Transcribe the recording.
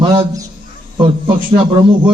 મારા પક્ષના પ્રમુખ હોય.